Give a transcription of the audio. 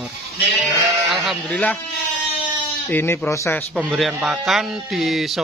Alhamdulillah, ini proses pemberian pakan di.